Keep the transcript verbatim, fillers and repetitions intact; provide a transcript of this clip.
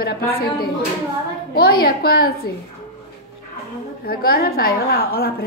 Para acender. Olha, quase. Agora vai, olha lá, olha lá.